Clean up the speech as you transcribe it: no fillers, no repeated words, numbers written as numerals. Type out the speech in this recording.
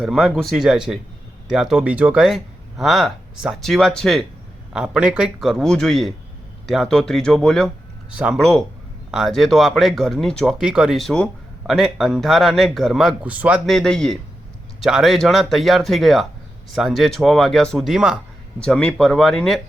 ઘરમાં ઘૂસી જાય છે. ત્યાં તો બીજો કહે, હા, સાચી વાત છે, આપણે કંઈક કરવું જોઈએ. ત્યાં તો ત્રીજો બોલ્યો, સાંભળો, આજે તો આપણે ઘરની ચોકી કરીશું અને અંધારાને ઘરમાં ઘૂસવા જ નહીં દઈએ. ચારેય જણા તૈયાર થઈ ગયા. સાંજે 6 વાગ્યા સુધીમાં જમી પરવારીને.